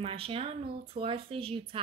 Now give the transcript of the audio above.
My channel, Tauruses, you.